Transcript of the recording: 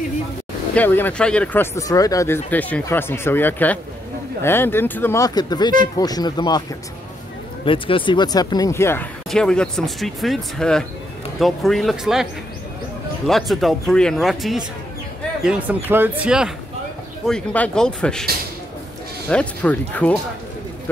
Okay, we're going to try to get across this road. Oh, there's a pedestrian crossing, so we're okay. And into the market, the veggie portion of the market. Let's go see what's happening here. Here we got some street foods. Dhalpuri looks like. Lots of dhalpuri and rotis. Getting some clothes here. Or you can buy goldfish. That's pretty cool.